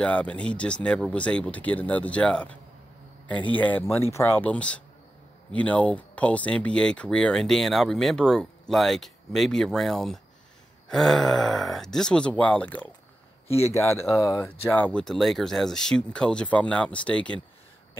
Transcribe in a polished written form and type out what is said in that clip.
Job, and he just never was able to get another job. And he had money problems, you know, post NBA career. And then I remember, like, maybe around, this was a while ago, he had got a job with the Lakers as a shooting coach, if I'm not mistaken.